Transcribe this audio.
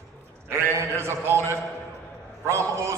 And his opponent from